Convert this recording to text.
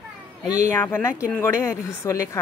ये यहाँ पर ना किनगोड़े और हिसोले खा।